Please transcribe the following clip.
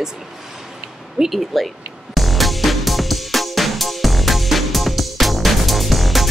Busy. We eat late.